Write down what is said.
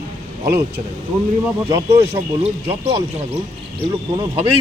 ভালো হচ্ছে না। চন্দ্রিমা যত এসব বলুন, যত আলোচনা করুন, এগুলো কোনোভাবেই।